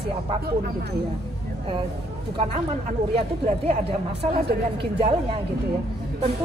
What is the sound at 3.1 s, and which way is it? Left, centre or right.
Speech, right.